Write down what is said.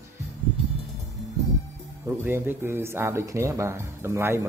រូបរាងវាគឺស្អាតដូចគ្នាបាទតម្លៃ។